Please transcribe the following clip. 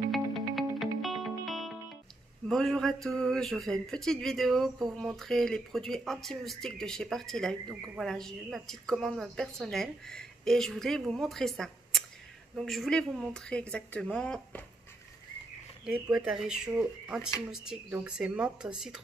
Bonjour à tous, je vous fais une petite vidéo pour vous montrer les produits anti-moustiques de chez PartyLite. Donc voilà, j'ai eu ma petite commande personnelle et je voulais vous montrer ça. Donc je voulais vous montrer exactement les boîtes à réchaud anti-moustiques. Donc c'est menthe, citron.